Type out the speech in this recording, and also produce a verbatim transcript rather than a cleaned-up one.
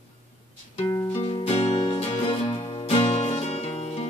(no speech)